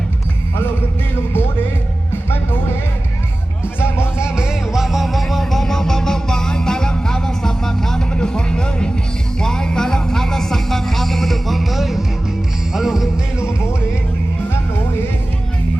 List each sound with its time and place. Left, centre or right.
3.8 s music: left
4.2 s music: centre
5.0 s music: centre